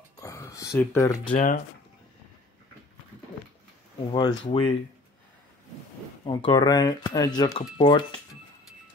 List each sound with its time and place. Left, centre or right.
0.2 s a sound: centre
1.3 s speech: left
4.1 s speech: centre
6.2 s speech: centre